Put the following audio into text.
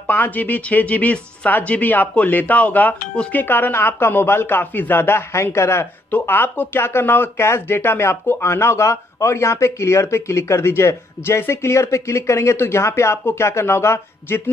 5 GB, 6 GB, 7 GB आपको लेता होगा, उसके कारण आपका मोबाइल काफ़ी ज़्यादा हैंग कर रहा है। तो आपको क्या करना होगा, कैश डेटा में आपको आना होगा और यहाँ पे क्लियर पे क्लिक कर दीजिए। जैसे क्लियर पे क्लिक करेंगे तो यहाँ पे आपको क्या करना होगा, जितनी